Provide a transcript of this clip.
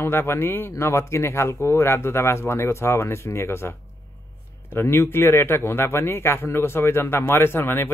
आउँदा पनि नभत्किने खालको राजदूतावास बनेको छ भन्ने सुनिएको छ। र न्युक्लियर एट्याक हुँदा पनि काठमाडौँको सबै जनता मरेछन् भने।